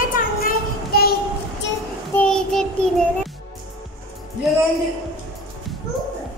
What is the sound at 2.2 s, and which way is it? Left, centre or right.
Child singing, centre.